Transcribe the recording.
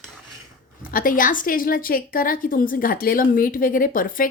आता या स्टेजला चेक करा की तुमचं घातलेलं मीठ वगैरे परफेक्ट.